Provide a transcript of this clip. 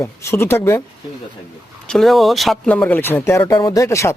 সুযোগ থাকবে। সীমিত থাকবে। চলে যাবো 7 নম্বর কালেকশনে। 13টার মধ্যে এটা 7।